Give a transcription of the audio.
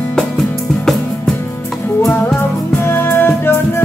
Walau bunga dona.